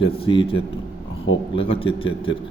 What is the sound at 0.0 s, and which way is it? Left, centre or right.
Speech, left.